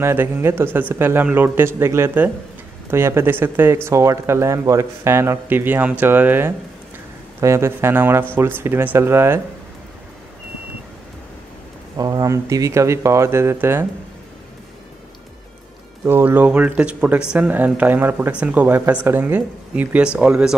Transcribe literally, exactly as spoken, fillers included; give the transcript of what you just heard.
है देखेंगे। तो सबसे पहले हम लोड टेस्ट देख लेते हैं। तो यहाँ पे देख सकते हैं एक सौ वाट का लैम्प और एक फ़ैन और टीवी हम चला रहे हैं। तो यहाँ पे फ़ैन हमारा फुल स्पीड में चल रहा है और हम टीवी का भी पावर दे देते हैं। तो low voltage protection and timer protection को बाईपास करेंगे। U P S always.